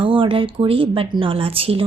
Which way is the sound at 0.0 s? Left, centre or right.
Right.